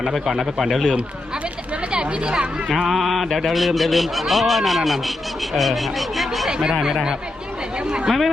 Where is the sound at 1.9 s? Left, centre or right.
Right.